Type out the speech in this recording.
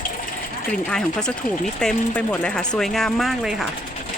กลิ่นอายของพระสถูปนี่เต็มไปหมดเลยค่ะ สวยงามมากเลยค่ะ